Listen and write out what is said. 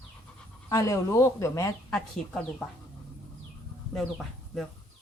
อ่ะเร็วลูก เดี๋ยวแม่อัดคลิปก่อนลูกปะ เร็วลูกปะเร็ว